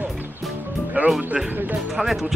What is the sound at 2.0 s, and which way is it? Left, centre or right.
Music, centre.